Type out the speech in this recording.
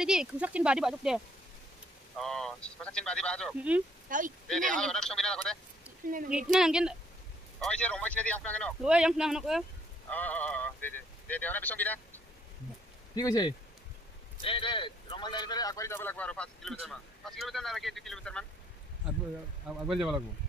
Di, kosakchin badi ba·jokde. Oh, kosakchin badi ba·jok. De, de, aro na bisong bina dakode. Gikna nanggen. Oh, ise Rongmangchina di yang nanggen. Oe, yang nanggen. Oh, de, de. De, de, ona bisong bina. কি কৈছে? দে, ৰংমাং দাৰি পেলাই আগবাঢ়ি যাব লাগিব আৰু 5 kilometre মান। 5 kilometre নালাগে, 2 কিলোমিটাৰ মান। আগবাঢ়ি যাব লাগিব।